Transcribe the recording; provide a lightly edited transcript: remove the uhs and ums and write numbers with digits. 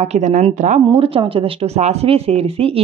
ಹಾಕಿದ ನಂತರ 3 ಚಮಚದಷ್ಟು ಸಾಸಿವೆ ಸೇರಿಸಿ.